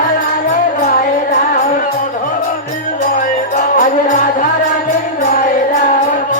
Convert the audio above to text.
রানী জয় দাও। রাধারানীর জয় দাও। আজ রাধা রানী জয় দাও।